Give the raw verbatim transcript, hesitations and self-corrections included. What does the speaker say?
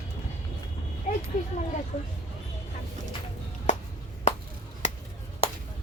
एक पीस मला दाखव.